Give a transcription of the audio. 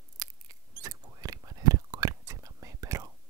Se vuoi rimanere ancora insieme a me però.